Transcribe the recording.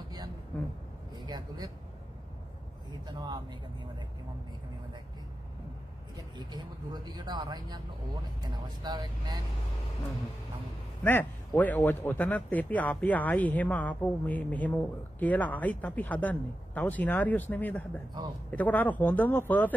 කියන්නේ. ඒක ඇතුලේ හිතනවා මේක මෙහෙම දැක්කේ මම, මේක මෙහෙම දැක්කේ. ඒ කියන්නේ ඒක එහෙම දුර දිගට අරන් යන්න ඕන. ඒ කියන්නේ අවස්ථාවක් නෑනේ. නමුත් නෑ, ඔය ඔතනත් අපි ආයි එහෙම ආපහු මේ මෙහෙම කියලා ආයිත් අපි හදන්නේ. තව සිනාරියෝස් නෙමෙයිද හදන්නේ? ඔව්. එතකොට අර හොඳම පර්ෆෙක්ට්.